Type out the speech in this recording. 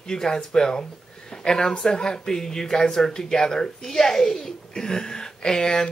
You guys will. And I'm so happy you guys are together. Yay! And